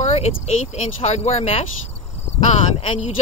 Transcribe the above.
It's 1/8 inch hardware mesh, and you